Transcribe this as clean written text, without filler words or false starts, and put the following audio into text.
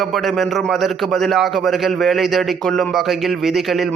என்றும் அதற்கு பதிலாக அவர்கள் வேலை தேடிக் கொள்ளும் வகையில் விதிகளில்.